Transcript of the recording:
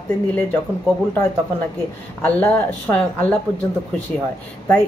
নিলে যখন কবুলটা হয় তখন নাকি আল্লাহ স্বয়ং আল্লাহ পর্যন্ত খুশি হয়। তাই।